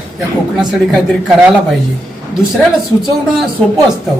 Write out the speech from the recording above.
या कोकणासाठी काहीतरी करायला पाहिजे. दुसऱ्याला सुचवणं सोपं असतं.